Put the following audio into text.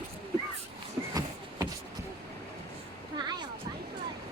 Far, jeg var bange for, at